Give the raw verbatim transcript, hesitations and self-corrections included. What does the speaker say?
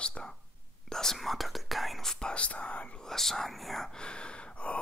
Doesn't matter the kind of pasta, lasagna.